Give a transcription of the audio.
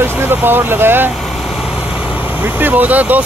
इसने तो पावर लगाया है, मिट्टी बहुत ज़्यादा, 2।